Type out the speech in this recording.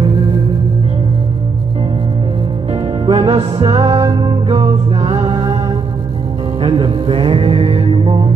When the sun goes down and the band won't.